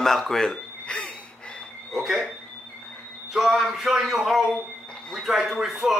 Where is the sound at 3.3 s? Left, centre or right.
Centre.